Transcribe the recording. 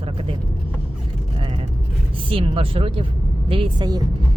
41. 7 маршрутів, дивіться їх.